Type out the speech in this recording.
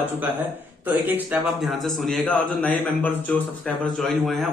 आ चुका है। तो एक एक स्टेप आप ध्यान से सुनिएगा और जो नए मेंबर्स, जो सब्सक्राइबर्स ज्वाइन हुए हैं।